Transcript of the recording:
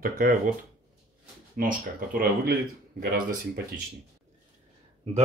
Такая вот ножка, которая выглядит гораздо симпатичнее.